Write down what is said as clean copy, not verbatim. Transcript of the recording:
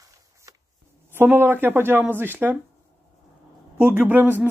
Son olarak yapacağımız işlem, bu gübremizin